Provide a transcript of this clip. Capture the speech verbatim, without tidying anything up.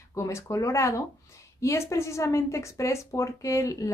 Gómez Colorado. Y es precisamente express porque